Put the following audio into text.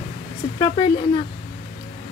Sit properly, anak.